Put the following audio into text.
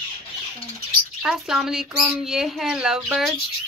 अस्सलाम वालेकुम, ये है लव बर्ड।